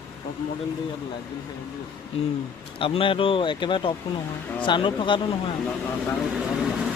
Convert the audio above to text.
Top মডেলটো ইয়াত light bill চাইট আছে। আপোনাৰ এইটো একেবাৰে টপটো নহয়, ছানৰুফ থকাটো নহয়। ছানৰুফ থকাটো নহয়।